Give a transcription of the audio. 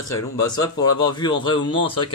Très long. Bah c'est vrai, pour l'avoir vu en vrai au moins, c'est vrai.